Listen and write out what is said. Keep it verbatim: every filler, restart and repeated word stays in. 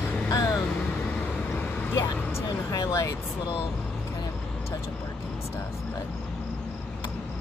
Um, yeah, doing highlights, little kind of touch-up work and stuff, but.